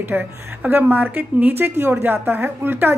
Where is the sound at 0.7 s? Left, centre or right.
Right.